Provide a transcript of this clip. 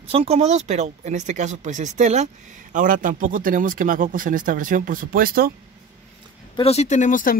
Son cómodos, pero en este caso pues es tela. Ahora tampoco tenemos quemacocos en esta versión, por supuesto. Pero sí tenemos también.